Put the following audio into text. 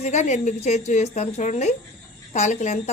ఈజీగా నేను మీకు చేసి చూపిస్తాను చూడండి. తాలికలు ఎంత.